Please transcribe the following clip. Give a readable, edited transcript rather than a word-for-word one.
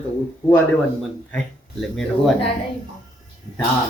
તો હુવા દેવાનું મન થાય, એટલે મેં હુવા દીધી. ના.